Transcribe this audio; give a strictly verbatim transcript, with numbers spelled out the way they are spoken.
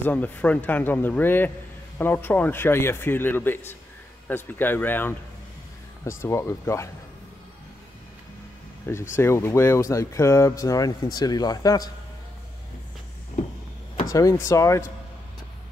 On the front and on the rear, and I'll try and show you a few little bits as we go round as to what we've got. As you can see, all the wheels, no curbs or anything silly like that. So inside,